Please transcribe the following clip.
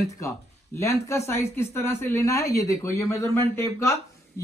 Length का size किस तरह से लेना है, ये देखो, ये मेजरमेंट टेप का।